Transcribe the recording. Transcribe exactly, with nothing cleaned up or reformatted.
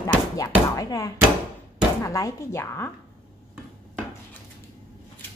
Đập dập tỏi ra để mà lấy cái vỏ.